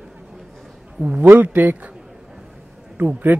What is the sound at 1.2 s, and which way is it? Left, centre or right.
Speech, right.